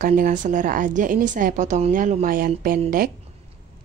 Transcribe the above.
Dengan selera aja, ini saya potongnya lumayan pendek.